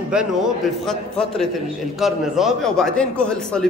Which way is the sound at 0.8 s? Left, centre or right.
Centre.